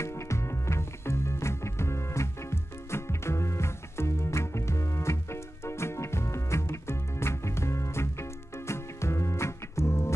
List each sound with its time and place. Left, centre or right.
0.0 s music: left